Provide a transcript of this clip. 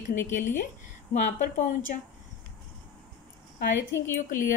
देखने के लिए वहाँ पर पहुँचा। I think you clear.